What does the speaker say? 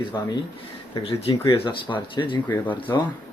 Z Wami. Także dziękuję za wsparcie, dziękuję bardzo.